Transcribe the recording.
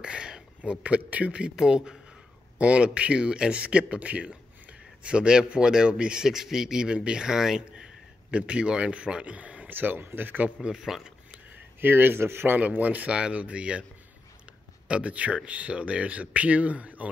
We'll put two people on a pew and skip a pew. So therefore there will be 6 feet even behind the pew or in front. So let's go from the front. Here is the front of one side of the church. So there's a pew.